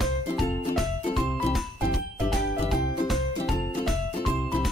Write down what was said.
(no speech)